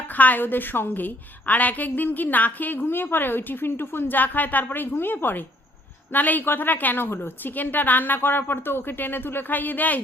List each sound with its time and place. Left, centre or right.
0.1 s a woman's voice: left